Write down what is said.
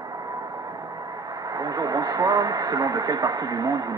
Bonjour, bonsoir, selon de quelle partie du monde vous